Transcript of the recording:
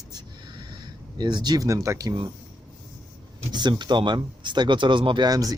Jest dziwnym takim symptomem. Z tego, co rozmawiałem z